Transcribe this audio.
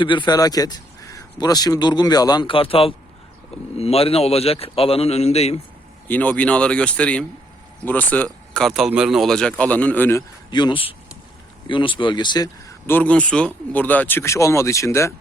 Bir felaket. Burası şimdi durgun bir alan. Kartal Marina olacak alanın önündeyim. Yine o binaları göstereyim. Burası Kartal Marina olacak alanın önü. Yunus. Yunus bölgesi. Durgun su. Burada çıkış olmadığı için de.